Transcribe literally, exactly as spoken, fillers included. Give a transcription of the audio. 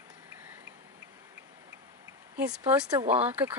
He's supposed to walk across.